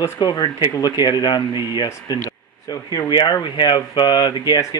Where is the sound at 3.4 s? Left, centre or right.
Left.